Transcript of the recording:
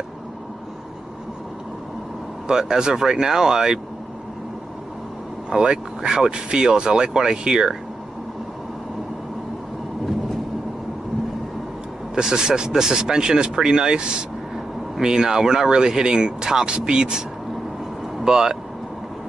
But as of right now, I like how it feels. I like what I hear. The suspension is pretty nice. I mean, we're not really hitting top speeds, but